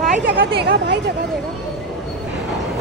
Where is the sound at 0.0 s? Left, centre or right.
Right.